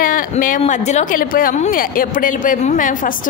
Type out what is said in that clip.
మేము మధ్యలోకి వెళ్ళిపోయాము. ఎప్పుడు వెళ్ళిపోయాము మేము ఫస్ట్.